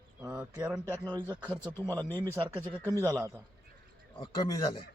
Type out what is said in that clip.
कॅरन टेक्नॉलॉजीचा खर्च तुम्हाला नेहमीसारखाच आहे का कमी झाला आता? कमी झालं.